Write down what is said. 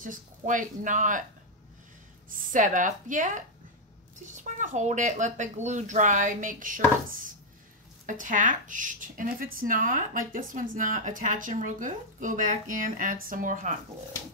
Just quite not set up yet. So you just want to hold it, let the glue dry, make sure it's attached. And if it's not, like this one's not attaching real good, go back in, add some more hot glue.